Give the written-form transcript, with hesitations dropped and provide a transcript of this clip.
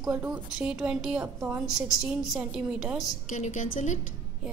Equal to 320 upon 16 centimeters. Can you cancel it?